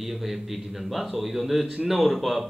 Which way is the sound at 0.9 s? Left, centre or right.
Centre.